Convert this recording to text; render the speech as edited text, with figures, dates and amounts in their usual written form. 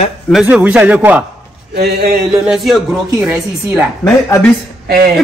Monsieur, vous cherchez quoi? Le monsieur gros qui reste ici, là. Mais Abyss.